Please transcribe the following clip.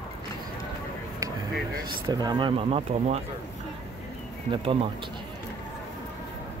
C'était vraiment un moment pour moi à ne pas manquer.